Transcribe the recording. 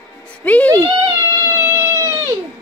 Speed!